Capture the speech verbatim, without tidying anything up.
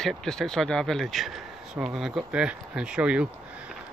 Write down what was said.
Tip just outside our village, so I'm going to go up there and show you.